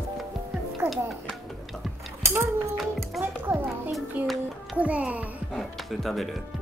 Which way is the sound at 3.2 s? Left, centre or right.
Right.